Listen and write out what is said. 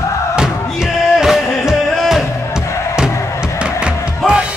Yeah!